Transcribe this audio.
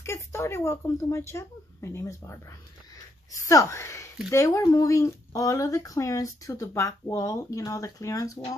Get started. Welcome to my channel. My name is Barbara. So they were moving all of the clearance to the back wall, you know, the clearance wall.